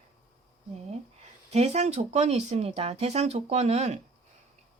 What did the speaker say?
네. 대상 조건이 있습니다. 대상 조건은